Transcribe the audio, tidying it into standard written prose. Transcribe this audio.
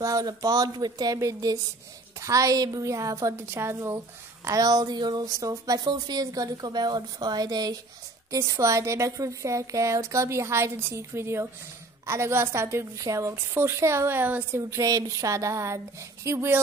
Well, the bond with them in this time we have on the channel and all the other stuff. My full video is going to come out on Friday. This Friday, make sure to check out. It's going to be a hide and seek video. And I'm going to start doing the shout outs. First shout out is to James Shanahan. He will.